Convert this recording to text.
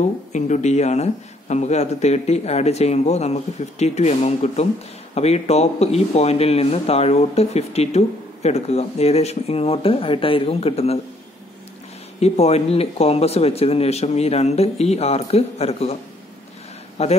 2 × d ആണ്. നമുക്ക് അത് 30 ആഡ് ചെയ്യുമ്പോൾ നമുക്ക് 52 mm കിട്ടും. അപ്പോൾ ഈ ടോപ്പ് ഈ പോയിന്റിൽ നിന്ന് താഴോട്ട് 52 എടുക്കുക, ഏകദേശം ഇങ്ങോട്ട് ആയിട്ടായിരിക്കും കിട്ടുന്നത്. ഈ പോയിന്റിൽ കോമ്പസ് വെച്ചതിന് ശേഷം ഈ രണ്ട് ഈ ആർക്ക് വരക്കുക. അതേ.